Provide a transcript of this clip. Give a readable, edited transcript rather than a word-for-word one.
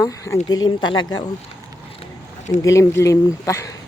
Ang dilim talaga, oh. Ang dilim-dilim pa.